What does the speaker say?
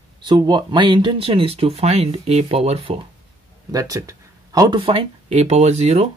So what my intention is to find a power 4. That's it. How to find a power 0?